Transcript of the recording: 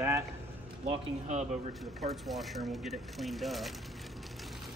That locking hub over to the parts washer and we'll get it cleaned up.